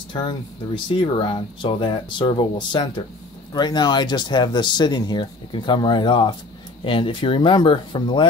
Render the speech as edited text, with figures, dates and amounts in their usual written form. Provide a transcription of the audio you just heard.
Turn the receiver on so that servo will center. Right now I just have this sitting here. It can come right off. And if you remember from the last